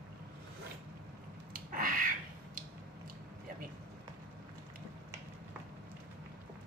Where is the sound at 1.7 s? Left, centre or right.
Right.